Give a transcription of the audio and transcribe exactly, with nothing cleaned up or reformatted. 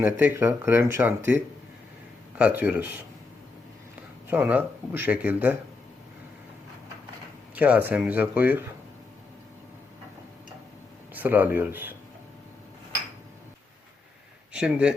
Tekrar krem şanti katıyoruz. Sonra bu şekilde kasemize koyup sıralıyoruz. Şimdi.